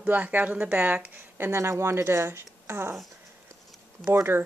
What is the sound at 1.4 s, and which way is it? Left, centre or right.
Speech, right.